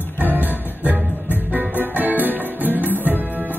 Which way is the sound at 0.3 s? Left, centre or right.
Right.